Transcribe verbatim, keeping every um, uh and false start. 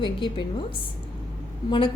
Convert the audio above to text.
Venky Penworks. మనకు.